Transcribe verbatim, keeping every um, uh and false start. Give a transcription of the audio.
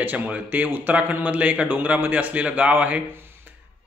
याच्यामुळे ते उत्तराखंडमधलं एका डोंगरामध्ये असलेलं गाव आहे.